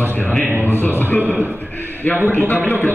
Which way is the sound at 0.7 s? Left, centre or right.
Left.